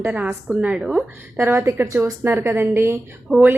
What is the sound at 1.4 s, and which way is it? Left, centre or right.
A woman's voice, right.